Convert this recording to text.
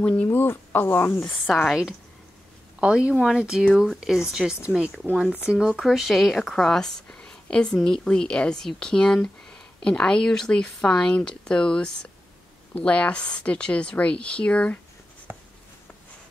When you move along the side, all you want to do is just make one single crochet across as neatly as you can. And I usually find those last stitches right here.